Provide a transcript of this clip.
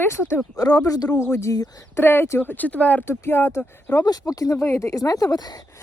Вийшло, ти робиш другу дію, третю, четверту, п'яту, робиш, поки не вийде. І знаєте, от.